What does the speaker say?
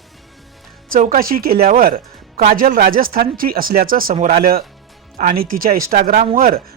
चौकशी केल्यावर काजल राजस्थानची असल्याचं समोर आलं आणि तिच्या इंस्टाग्रामवर.